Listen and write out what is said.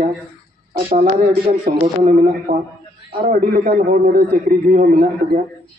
ᱟᱨ ᱛᱟᱞᱟᱨᱮ ᱟᱹᱰᱤᱜᱟᱱ ᱥᱚᱝᱜᱚᱴᱷᱚᱱ ᱢᱮᱱᱟᱜ ᱠᱚᱣᱟ, ᱟᱨᱚ ᱟᱹᱰᱤ ᱞᱮᱠᱟᱱ ᱦᱚᱲ ᱱᱚᱰᱮ ᱪᱟᱹᱠᱨᱤ ᱡᱤᱣᱤ ᱦᱚᱸ ᱢᱮᱱᱟᱜ ᱠᱚᱜᱮᱭᱟ᱾